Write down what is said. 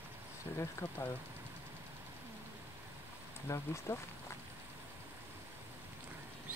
Se le ha escapado. ¿Lo has visto?